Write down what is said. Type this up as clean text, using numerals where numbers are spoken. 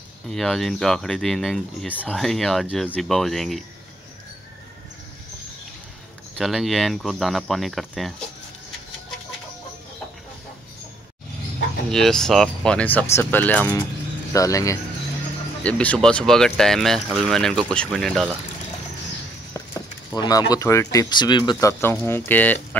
ये आज इनका आखिरी दिन है, ये सारी आज ज़िबा हो जाएंगी। चलें ये इनको दाना पानी करते हैं। ये साफ़ पानी सबसे पहले हम डालेंगे। ये भी सुबह सुबह का टाइम है, अभी मैंने इनको कुछ भी नहीं डाला। और मैं आपको थोड़ी टिप्स भी बताता हूँ कि।